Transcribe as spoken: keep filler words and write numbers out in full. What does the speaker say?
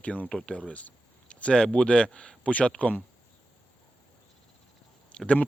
Кинув той терорист. Це буде початком.